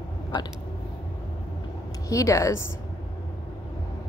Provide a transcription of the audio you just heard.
He does.